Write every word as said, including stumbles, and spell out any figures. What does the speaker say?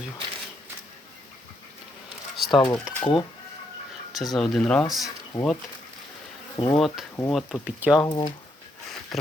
Стало тако. Це за один раз. От, от, от, попідтягував.